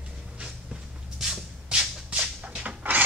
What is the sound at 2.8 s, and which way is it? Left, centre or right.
Filing, right.